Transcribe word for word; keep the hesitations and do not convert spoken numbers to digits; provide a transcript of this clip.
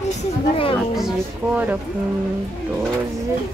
Lápis de cor, ó, com doze.